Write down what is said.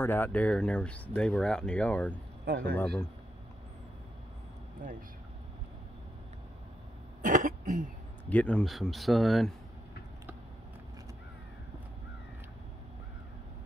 Out there, and they were out in the yard. some Oh, nice. Of them. Nice. Getting them some sun.